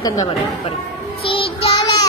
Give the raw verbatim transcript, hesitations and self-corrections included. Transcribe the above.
എന്താ പറയാ? പറയും. ടീച്ചറെ.